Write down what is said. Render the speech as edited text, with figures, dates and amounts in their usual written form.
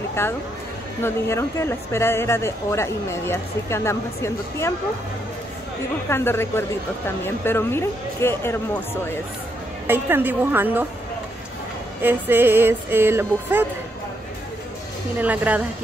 Nos dijeron que la espera era de hora y media, así que andamos haciendo tiempo y buscando recuerditos también. Pero miren qué hermoso es. Ahí están dibujando. Ese es el buffet. Miren las gradas aquí.